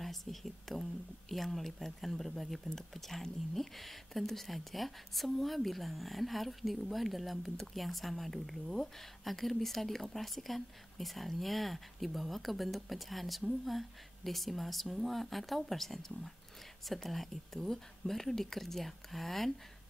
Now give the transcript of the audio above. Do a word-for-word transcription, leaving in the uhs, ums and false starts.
Operasi hitung yang melibatkan berbagai bentuk pecahan ini, tentu saja semua bilangan harus diubah dalam bentuk yang sama dulu agar bisa dioperasikan. Misalnya, dibawa ke bentuk pecahan semua, desimal semua, atau persen semua. Setelah itu, baru dikerjakan.